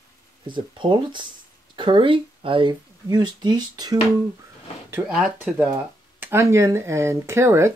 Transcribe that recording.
Is it Pulse curry? I used these two to add to the onion and carrot.